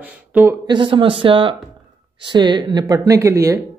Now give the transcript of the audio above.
तो इस समस्या से निपटने के लिए।